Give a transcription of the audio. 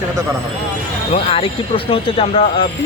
করা হবে। এবং আরেকটি প্রশ্ন হচ্ছে যে আমরা